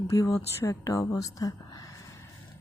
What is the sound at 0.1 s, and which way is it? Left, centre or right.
Speech, left.